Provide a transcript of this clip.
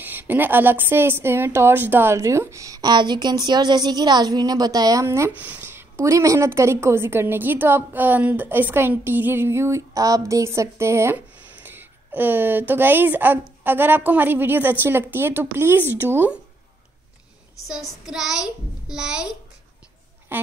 मैंने अलग से इसमें टॉर्च डाल रही हूँ, as you can see. और जैसे कि राजवीर ने बताया, हमने पूरी मेहनत करी कोजी करने की, तो आप इसका इंटीरियर व्यू आप देख सकते हैं। तो गाइज़ अगर आपको हमारी वीडियोस अच्छी लगती है तो please do subscribe, like.